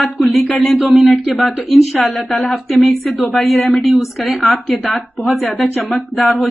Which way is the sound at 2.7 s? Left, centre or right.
Centre.